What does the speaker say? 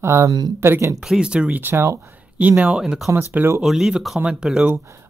But again, please do reach out, email in the comments below, or leave a comment below.